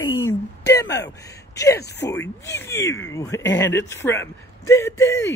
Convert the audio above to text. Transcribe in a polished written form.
Demo just for you, and it's from today.